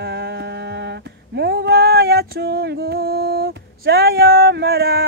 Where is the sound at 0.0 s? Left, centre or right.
Right.